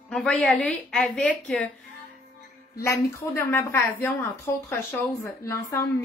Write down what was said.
On va y aller avec la microdermabrasion, entre autres choses, l'ensemble